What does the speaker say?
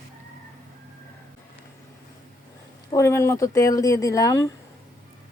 পরিমাণ মতো তেল দিয়ে দিলাম।